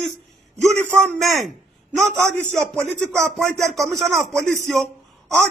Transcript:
Uniform men, not all this your political appointed commissioner of police yo. All.